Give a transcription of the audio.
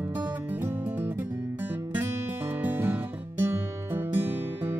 (no speech)